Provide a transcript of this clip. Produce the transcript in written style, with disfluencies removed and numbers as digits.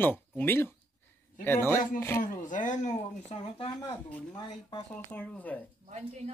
Não, o milho? Se é, não é? No São José, no São João tava maduro, mas passou o São José. Mas não tem.